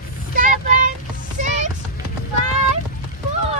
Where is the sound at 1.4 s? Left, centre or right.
Right.